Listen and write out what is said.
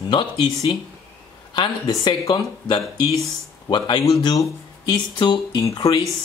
Not easy. And the second, that is what I will do, is to increase.